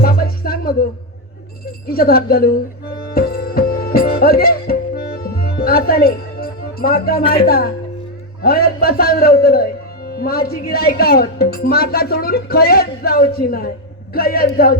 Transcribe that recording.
बाबाची सांग मगो, खिशात हात घालू. ओके, आता नाही, माका माहिता हयत बसान रवतलय. माझी गिरायका होत, माका सोडून खयच जावची नाही, खयच जावची.